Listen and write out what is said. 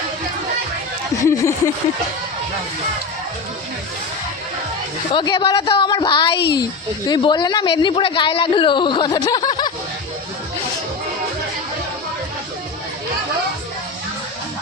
ওকে বলো তো আমার ভাই, তুমি বললে না মেদিনীপুরে গায়ে লাগলো কথাটা।